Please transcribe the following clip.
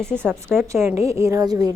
Subscribe చేయండి. ఈరోజు.